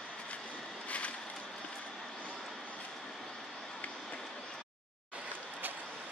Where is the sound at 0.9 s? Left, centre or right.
Left.